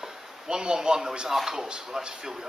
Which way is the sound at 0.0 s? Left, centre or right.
Right.